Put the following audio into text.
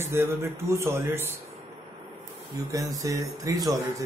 There will be two solids, you can say three solids.